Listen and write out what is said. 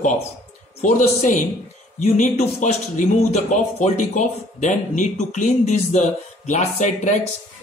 Cough. For the same, you need to first remove the cough, faulty cough, then need to clean this the glass side tracks.